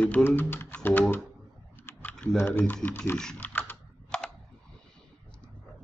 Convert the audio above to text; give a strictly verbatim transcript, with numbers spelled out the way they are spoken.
For clarification.